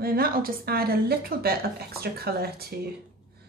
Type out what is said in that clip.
And then that'll just add a little bit of extra colour to